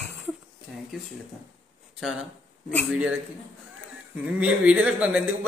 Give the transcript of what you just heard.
Thank you Srilatha. చాలా మీ వీడియోలకి నన్ను ఎందుకు.